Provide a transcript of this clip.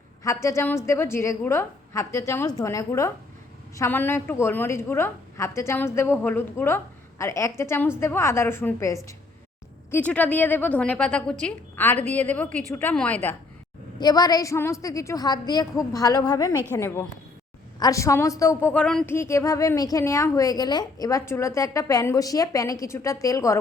Half চা চামচ দেবো জিরে গুঁড়ো, হাফ চা চামচ ধনে গুঁড়ো, সামান্য একটু গোলমরিচ গুঁড়ো, হাফ চা চামচ দেবো হলুদ গুঁড়ো আর 1 চা চামচ দেবো আদা রসুন পেস্ট। কিছুটা দিয়ে দেবো ধনে পাতা কুচি আর দিয়ে দেবো কিছুটা ময়দা। এবার এই সমস্ত কিছু হাত দিয়ে খুব ভালোভাবে মেখে নেব। আর সমস্ত উপকরণ ঠিক এভাবে মেখে নেওয়া হয়ে গেলে এবার চুলোতে একটা প্যান বসিয়ে প্যানে কিছুটা তেল গরম।